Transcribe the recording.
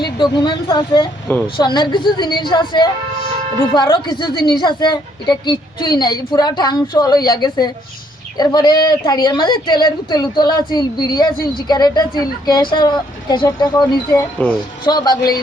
Documents আছে, স্বর্ণের কিছু জিনিস আছে, রূপারও কিছু জিনিস আছে, এটা কিচ্ছুই নাই, পুরা ঠাংস লইয়া গেছে। এরপরে থাড়িয়ার মাঝে তেলের বোতল উতল আছিল, বিড়ি আছিল, সিগারেট আছিল, ক্যাশের টাকাও নিচে, সব আগলে।